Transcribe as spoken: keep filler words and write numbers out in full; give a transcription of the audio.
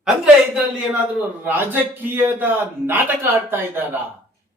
ಅಂದ್ರೆ ಇದರಲ್ಲಿ ಏನಾದ್ರೂ ರಾಜಕೀಯದ ನಾಟಕ ಆಡ್ತಾ ಇದ್ದಾರಾ?